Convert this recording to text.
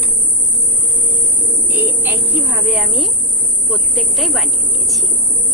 এই একইভাবে আমি প্রত্যেকটাই বানিয়ে নিয়েছি।